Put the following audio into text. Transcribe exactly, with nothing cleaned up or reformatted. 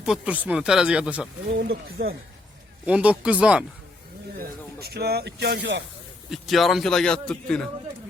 Tursiz buni teraziga tashlab. o'n to'qqizdan. o'n to'qqizdan. ikki kilo, ikki yarim kilo. ikki yarim kilo kelib turibdi yine.